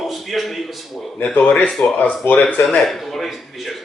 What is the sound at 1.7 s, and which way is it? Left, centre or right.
Speech, centre.